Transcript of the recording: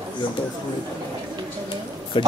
ఇదంతా అవసరం లేదు.